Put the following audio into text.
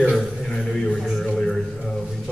And I knew you were here earlier. We